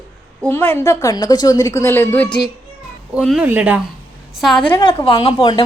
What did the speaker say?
ഉമ്മ എന്താ കണ്ണൊക്കെ ചുവന്നിരിക്കുന്നല്ലോ, എന്തു പറ്റി? ഒന്നുമില്ലടാ, സാധനങ്ങളൊക്കെ വാങ്ങാൻ പോണ്ടേ.